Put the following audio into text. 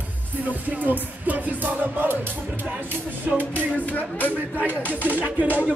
Zijn omsingeld, dat is allemaal. Voor partij de show krijgen ze een medaille. Je is lekker aan je.